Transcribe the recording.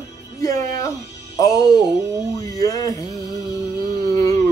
Yeah. Oh, yeah.